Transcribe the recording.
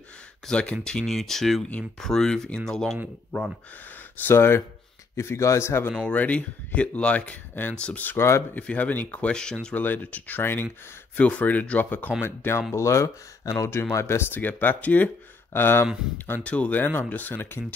because I continue to improve in the long run. So if you guys haven't already, hit like and subscribe. If you have any questions related to training, feel free to drop a comment down below and I'll do my best to get back to you. Until then, I'm just going to continue.